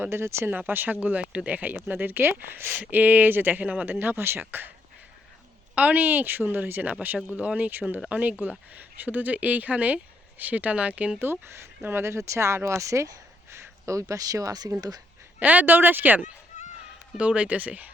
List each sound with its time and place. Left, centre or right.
0.0 s speech: right
0.5 s speech: right
5.7 s speech: right
11.2 s speech: right
12.1 s speech: right
13.5 s a sound: right
13.9 s speech: right
15.4 s speech: right